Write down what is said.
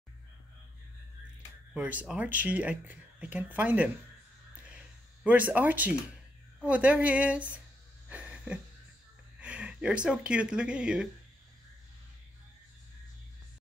Where's Archie? I can't find him. Where's Archie? Oh, there he is. You're so cute. Look at you.